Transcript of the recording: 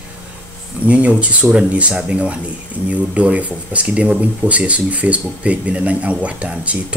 Ñu ñëw ci Suura Nisa bi nga wax ni, ñu dooree foofu, parce que démb buñ posté suñu Facebook page bi ne nañ am waxtaan ci.